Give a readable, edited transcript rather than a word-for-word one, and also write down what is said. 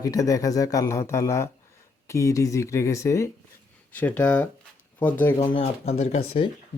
এটা দেখা যাক আল্লাহ তাআলা কি রিজিক রেখেছে, সেটা পর্যায়ক্রমে আপনাদের কাছে।